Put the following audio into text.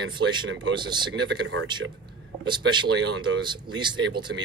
Inflation imposes significant hardship, especially on those least able to meet.